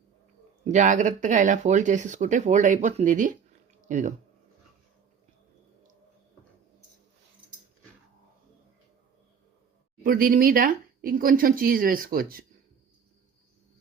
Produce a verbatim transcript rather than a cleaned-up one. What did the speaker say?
జాగ్రత్తగా ఇలా ఫోల్డ్ చేసేసుకుంటే ఫోల్డ్ అయిపోతుంది ఇది. ఇదిగో ఇప్పుడు దీని మీద ఇంకొంచెం చీజ్ వేసుకోవచ్చు.